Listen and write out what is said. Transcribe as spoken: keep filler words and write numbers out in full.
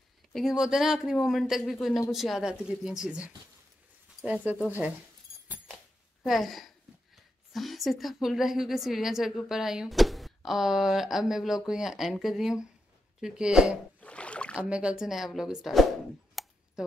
लेकिन वो होता है ना आखिरी मोमेंट तक भी कोई ना कुछ याद आती रहती हैं चीज़ें, तो ऐसा तो है। खैर सांस इतना फूल रहा है क्योंकि सीढ़ियाँ चढ़ के ऊपर आई हूँ। और अब मैं व्लॉग को यहाँ एंड कर रही हूँ क्योंकि अब मैं कल से नया व्लॉग स्टार्ट करूँगी। तो।